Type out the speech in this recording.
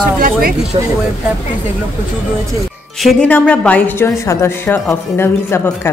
Web practice এগুলো প্রচুর রয়েছে। সেদিন আমরা 22 জন সদস্য of Inner Wheel Club of.